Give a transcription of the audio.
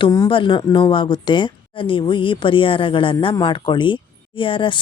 ತುಂಬ ನೋವಾಗುತ್ತೆ. ನೀವು ಈ ಪರಿಹಾರಗಳನ್ನು ಮಾಡ್ಕೊಳ್ಳಿ. ಪರಿಹಾರ.